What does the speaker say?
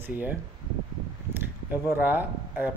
Eu vou.